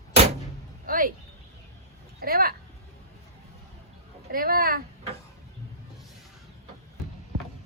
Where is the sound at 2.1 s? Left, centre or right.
Right.